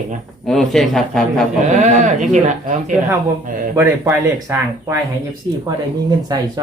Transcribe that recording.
นะ โอเคครับ ครับ ครับ ขอบคุณครับ เออ จังซี่ล่ะ เออ จังซี่ล่ะ คือเฮาบ่ได้ปล่อยเลขสร้าง ปล่อยให้เอฟซีพอได้มีเงินใช้